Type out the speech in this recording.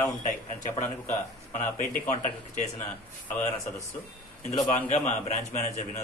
ఉంటాయి అని చెప్పడానికి ఒక మన పెయింటింగ్ కాంట్రాక్టర్ చేసిన అవగాహన సదస్సు. ఇందులో భాగంగా మా బ్రాంచ్ మేనేజర్ వినోద్.